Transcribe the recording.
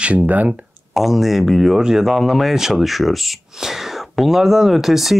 İçinden anlayabiliyor ya da anlamaya çalışıyoruz. Bunlardan ötesi.